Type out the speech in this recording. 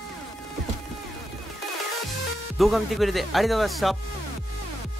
動画見てくれてありがとうございました。